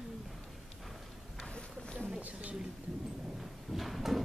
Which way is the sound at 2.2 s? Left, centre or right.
Right.